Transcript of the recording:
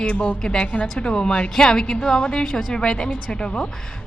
বউকে দেখে না, ছোটো বৌমা আর কি। আমি কিন্তু আমাদের শ্বশুর বাড়িতে আমি ছোটো বউ।